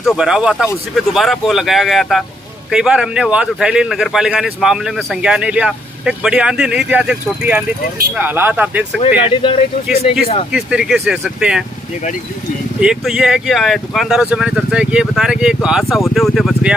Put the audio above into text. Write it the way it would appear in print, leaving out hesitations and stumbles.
जो भरा हुआ था उसी पे दोबारा पोल लगाया गया था। कई बार हमने आवाज उठाई, लेकिन नगर पालिका ने इस मामले में संज्ञान नहीं लिया। एक बड़ी आंधी नहीं थी, आज एक छोटी आंधी थी जिसमें हालात आप देख सकते हैं किस तरीके से सकते हैं। एक तो ये है कि दुकानदारों से मैंने चर्चा की, ये बता रहे कि एक तो हादसा होते होते बच गया।